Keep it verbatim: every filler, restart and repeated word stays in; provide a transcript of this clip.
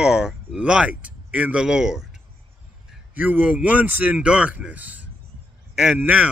Are light in the Lord. You were once in darkness, and now